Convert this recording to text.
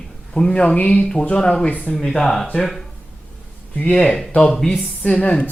분명히 도전하고 있습니다. 즉 뒤에 the myth는.